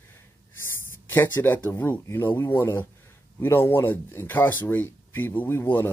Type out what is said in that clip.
Catch it at the root. You know, we don't want to incarcerate people. We want to